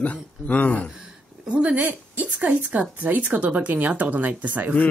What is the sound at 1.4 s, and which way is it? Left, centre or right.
Speech, right.